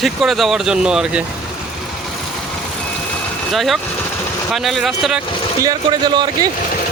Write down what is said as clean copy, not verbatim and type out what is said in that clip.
ঠিক করে দেওয়ার জন্য আর কি। যাই হোক, ফাইনালি রাস্তাটা ক্লিয়ার করে দিল আর কি।